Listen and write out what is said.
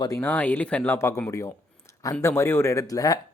பார்த்தீங்கன்னா எலிஃபெண்ட்லாம் பார்க்க முடியும். அந்த மாதிரி ஒரு இடத்துல.